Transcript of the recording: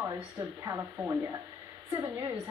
Coast of California. 7 News.